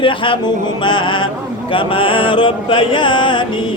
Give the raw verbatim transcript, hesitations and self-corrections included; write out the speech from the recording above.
ارحمهما কামা রব্বায়ানি।